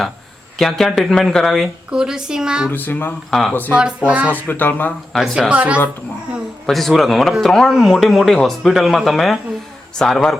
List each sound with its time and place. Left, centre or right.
0.6 s speech: centre
1.9 s a woman's voice: centre
2.6 s speech: left
3.8 s a woman's voice: centre
4.4 s speech: left
5.2 s a woman's voice: centre
5.5 s speech: centre
6.7 s speech: centre
10.0 s speech: centre